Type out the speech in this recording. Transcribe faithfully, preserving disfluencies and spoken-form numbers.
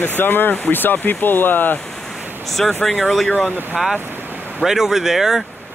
The summer, we saw people uh, surfing earlier on the path right over there.